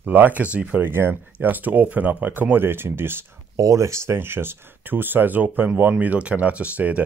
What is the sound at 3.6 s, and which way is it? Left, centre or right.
Speech, right.